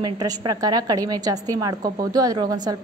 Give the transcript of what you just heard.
Interest ಪ್ರಕಾರ ಕಡಿಮೆ ಜಾಸ್ತಿ ಮಾಡ್ಕೋಬೋದು. ಅದ್ರೊಳಗೆ ಒಂದು ಸ್ವಲ್ಪ.